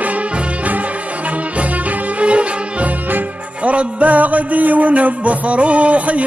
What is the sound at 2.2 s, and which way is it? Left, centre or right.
Violin, right.